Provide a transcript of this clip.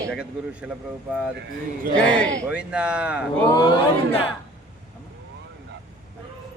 Jagadguru Srila ప్రభుపాదకి Govinda. Govinda.